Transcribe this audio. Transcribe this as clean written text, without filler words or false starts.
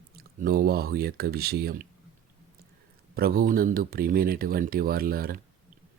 నోవాహు యొక్క విషయం. ప్రభువునందు ప్రియమైనటువంటి వార్లారా,